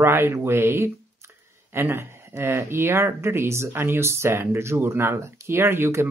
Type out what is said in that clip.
Railway, and here there is a newsstand journal. Here you can